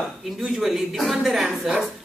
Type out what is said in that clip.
Individually defend their answers.